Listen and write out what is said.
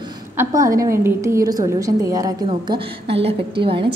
അപ്പോൾ അതിന് വേണ്ടിയിട്ട് ഈ ഒരു സൊല്യൂഷൻ തയ്യാറാക്കി നോക്കുക, നല്ല എഫക്റ്റീവാണ്.